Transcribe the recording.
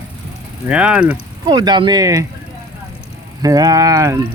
Ayan. Oh, dami. Ayan.